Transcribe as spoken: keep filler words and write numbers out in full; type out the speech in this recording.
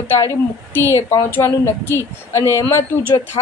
તારી મુક્તિએ પહોંચવાનું નક્કી. અને એમાં તું જો.